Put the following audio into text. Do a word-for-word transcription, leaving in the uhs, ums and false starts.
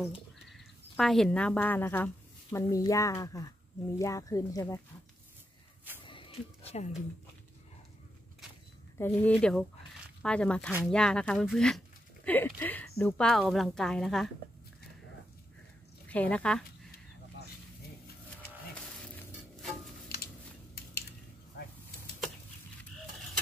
ป้าเห็นหน้าบ้านนะคะมันมีหญ้าค่ะมันมีหญ้าขึ้นใช่ไหมคะ ชาลี แต่ทีนี้เดี๋ยว ป้าจะมาถางหญ้านะคะเพื่อนๆ ดูป้าออกกำลังกายนะคะ โอเคนะคะ